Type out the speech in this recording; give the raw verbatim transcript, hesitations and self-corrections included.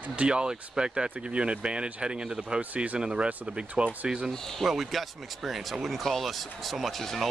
Do y'all expect that to give you an advantage heading into the postseason and the rest of the Big twelve season? Well, we've got some experience. I wouldn't call us so much as an